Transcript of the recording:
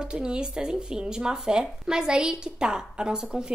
Oportunistas, enfim, de má fé. Mas aí que tá a nossa confiança.